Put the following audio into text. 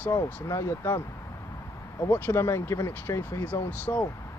Soul. So now you're done. Or what shall a man give in exchange for his own soul?